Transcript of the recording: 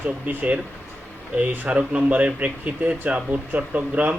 24-এর এই স্মারক নম্বরের প্রেক্ষিতে চা বোর্ড চট্টগ্রাম।